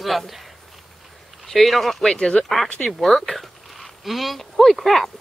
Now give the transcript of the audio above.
Sure you don't want, wait, does it actually work? Mm-hmm. Holy crap.